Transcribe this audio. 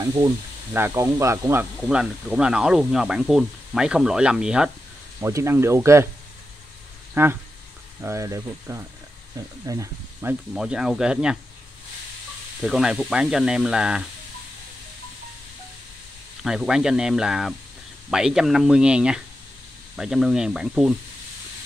Bản full là con cũng là nó luôn, nhưng mà bản full, máy không lỗi lầm gì hết, mọi chức năng đều ok ha. Rồi để Phúc đây nè, máy mọi chức năng ok hết nha. Thì con này Phúc bán cho anh em là 750.000 nha, 750.000 bản full.